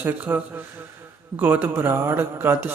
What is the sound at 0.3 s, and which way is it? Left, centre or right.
A man's voice, right.